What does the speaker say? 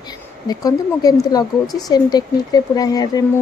ଦେଖନ୍ତୁ ମୁଁ କେମିତି ଲଗାଉଛି, ସେମ୍ ଟେକ୍ନିକ୍ରେ ପୁରା ହେୟାରରେ ମୁଁ।